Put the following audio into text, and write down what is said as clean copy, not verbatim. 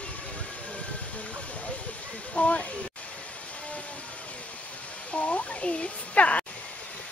What is that?